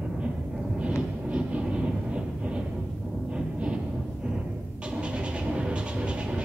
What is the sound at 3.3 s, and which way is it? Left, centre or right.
Music, centre.